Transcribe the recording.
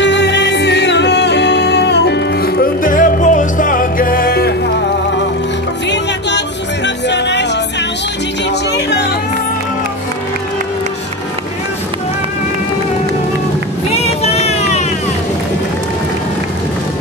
Depois da guerra. Viva todos os profissionais de saúde de Tiros! Viva!